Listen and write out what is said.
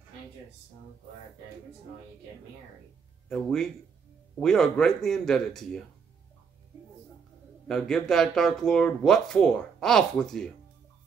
I'm just so glad Dad was going to get married. And we are greatly indebted to you. Now give that Dark Lord what for. Off with you.